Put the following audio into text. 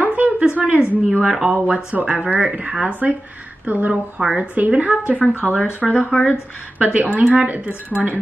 I don't think this one is new at all whatsoever. It has like the little hearts. They even have different colors for the hearts, but they only had this one in